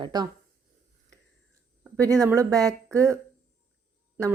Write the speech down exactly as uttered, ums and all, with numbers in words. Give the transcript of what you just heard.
കേട്ടോ. പിന്നെ നമ്മൾ ബാക്ക്.